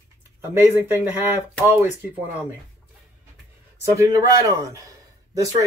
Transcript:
Amazing thing to have. Always keep one on me. Something to write on. This right